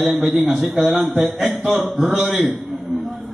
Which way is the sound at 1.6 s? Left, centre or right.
Right.